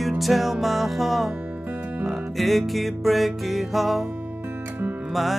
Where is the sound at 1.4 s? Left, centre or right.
Right.